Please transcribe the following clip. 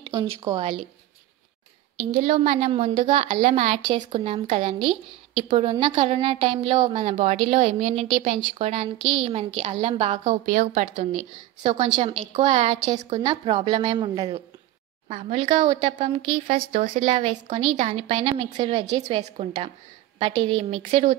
ఉంచుకోవాలి. ఇందులో మనం ముందుగా అల్లం యాడ్ చేసుకున్నాం కదండి. ఇప్పుడున్న కరోనా టైంలో మన బాడీలో ఇమ్యూనిటీ పెంచుకోవడానికి మనకి అల్లం బాగా ఉపయోగపడుతుంది. సో కొంచెం ఎక్కువ యాడ్ చేసుకున్న ప్రాబ్లం ఏమి ఉండదు. మామూలుగా ఊతప్పంకి ఫస్ట్ దోశలా వేసుకొని దానిపైన మిక్స్డ్ వెజ్జెస్ వేసుకుంటాం. బట్ ఇది మిక్స్డ్.